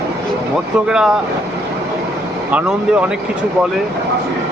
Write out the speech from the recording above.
সমর্থকরা আনন্দে অনেক কিছু বলে।